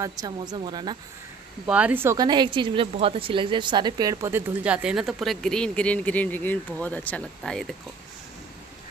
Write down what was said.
अच्छा मौसम हो रहा ना, बारिश होगा ना। एक चीज़ मुझे बहुत अच्छी लगती है, जब सारे पेड़ पौधे धुल जाते हैं ना तो पूरे green green green green बहुत अच्छा लगता है। ये देखो।